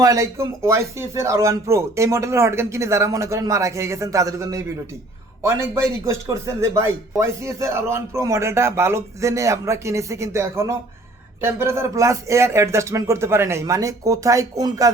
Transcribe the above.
আলাইকুম। YCS এর R1 Pro এই মডেলের হটগান কিনে যারা মনে করেন মারা খেয়ে গেছেন, তাদের জন্য এই ভিডিওটি। অনেক ভাই রিকোয়েস্ট করছেন যে ভাই, YCS এর R1 Pro মডেলটা ভালো জেনে আমরা কিনেছি, কিন্তু এখনও temperature plus air adjustment করতে পারে নাই, মানে কোথায় কোন কাজ।